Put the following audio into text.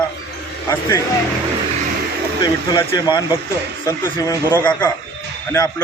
हस्ते आपले विठ्ठलाचे महान भक्त संत श्री गोरव काका आणि आपलं.